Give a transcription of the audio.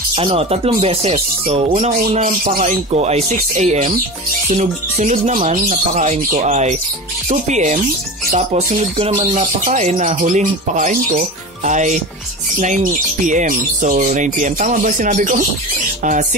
Tatlong beses. So, unang-unang pakain ko ay 6 a.m. Sunod naman na pakain ko ay 2 p.m. Tapos, sunod ko naman na pakain na huling pakain ko ay 9 p.m. So, 9 p.m. Tama ba sinabi ko?